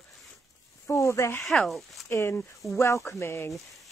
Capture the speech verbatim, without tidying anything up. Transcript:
For their help in welcoming.